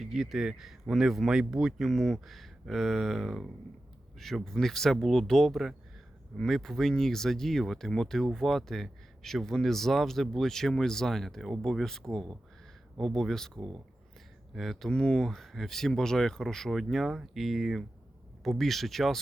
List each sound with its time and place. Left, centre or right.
0.0 s speech: centre
1.9 s speech: centre
14.9 s speech: centre